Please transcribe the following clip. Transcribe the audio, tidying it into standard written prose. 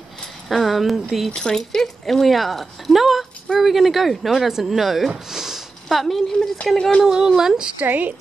The 25th, and we are... Noah, where are we going to go? Noah doesn't know. But me and him are just going to go on a little lunch date.